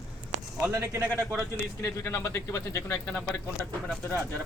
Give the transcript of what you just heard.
অনলাইনে কেনাকাটা করার জন্য স্ক্রিনে দুইটা নাম্বার দেখতে পাচ্ছেন, যে কোনো একটা নাম্বারে কন্ট্যাক্ট করবেন আপনারা। যারা।